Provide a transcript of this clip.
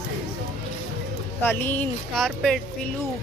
कालीन, कारपेट, पिलू।